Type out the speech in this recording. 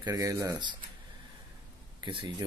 Cargué las, qué sé yo.